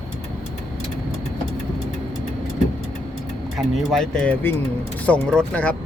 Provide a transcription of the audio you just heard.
คันนี้ไว้แต่วิ่งส่งรถนะครับ